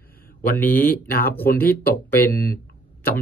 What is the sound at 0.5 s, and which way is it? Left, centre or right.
Speech, centre.